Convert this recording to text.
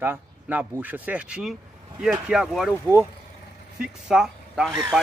Tá? Na bucha certinho. E aqui agora eu vou fixar, tá? Repare.